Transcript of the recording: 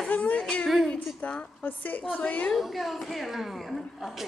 Weren't you when you did that? Or 6, were you? Girls here.